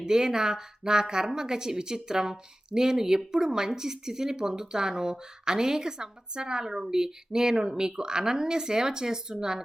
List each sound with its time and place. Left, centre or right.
0.0 s speech: right